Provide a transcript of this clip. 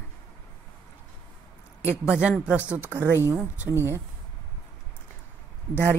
एक भजन प्रस्तुत कर रही हूँ, सुनिए।